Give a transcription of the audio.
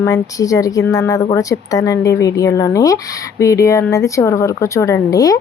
మంచి జరిగిందన్నది కూడా చెప్తానండి వీడియోలోని. వీడియో అన్నది చివరి వరకు చూడండి.